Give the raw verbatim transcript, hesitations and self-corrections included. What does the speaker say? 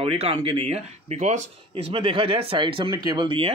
और ये काम के नहीं है, because इसमें देखा जाए साइड से हमने केबल दिए हैं।